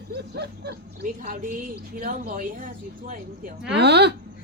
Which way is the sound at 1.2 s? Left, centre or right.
Right.